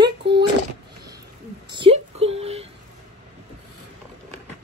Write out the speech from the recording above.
Get going. Get going.